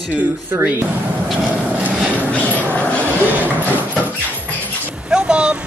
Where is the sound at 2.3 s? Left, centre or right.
Left.